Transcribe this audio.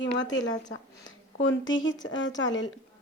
किंवा तेलाचा, कोणतीही चालेल.